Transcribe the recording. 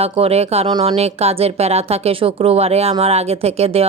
করে, কারণ অনেক কাজের প্যারা থাকে শুক্রবারে। আমার আগে থেকে দেওয়া।